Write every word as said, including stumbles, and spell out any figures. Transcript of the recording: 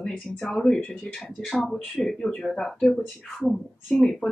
内心焦虑，学习成绩上不去，又觉得对不起父母，心里不。